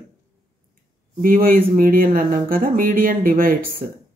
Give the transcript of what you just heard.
BO is median అన్నాం కదా, median divides.